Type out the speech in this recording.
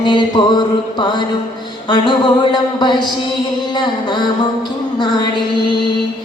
പൊറുപ്പാനും അണുവോളം വശിയില്ല നമുക്കിന്നാളിൽ.